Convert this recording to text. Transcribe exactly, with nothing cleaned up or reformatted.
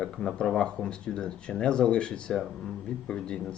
На правах Home Student чи не залишиться, відповіді на